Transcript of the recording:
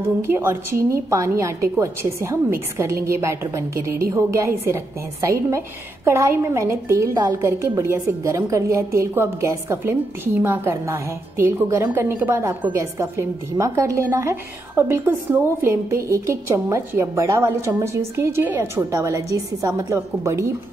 दूंगी और चीनी, पानी, आटे को अच्छे से हम मिक्स कर लेंगे। बैटर बन के रेडी हो गया है। इसे रखते हैं साइड में। कढ़ाई में मैंने तेल डाल करके बढ़िया से गर्म कर लिया है। तेल को अब गैस का फ्लेम धीमा करना है। तेल को गर्म करने के बाद आपको गैस का फ्लेम धीमा कर लेना है और बिल्कुल स्लो फ्लेम पे एक एक चम्मच या बड़ा वाले चम्मच यूज कीजिए या छोटा वाला, जिस हिसाब मतलब आपको बड़ी